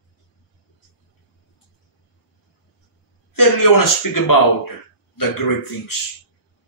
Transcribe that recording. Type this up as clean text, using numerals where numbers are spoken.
Thirdly, I want to speak about the great things.